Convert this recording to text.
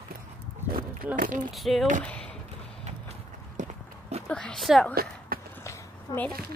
There's nothing to do. Okay, so made it.